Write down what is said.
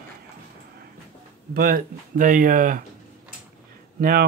But they now